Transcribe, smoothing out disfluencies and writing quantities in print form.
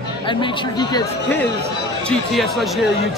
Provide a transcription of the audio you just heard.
And make sure he gets his GTS Legendary.